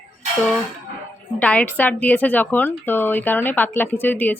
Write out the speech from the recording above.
তো diet chart দিয়েছে যখন, তো ওই কারণে পাতলা খিচুড়ি দিয়েছে।